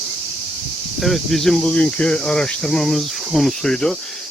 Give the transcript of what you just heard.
Evet, bizim bugünkü araştırmamız konusuydu.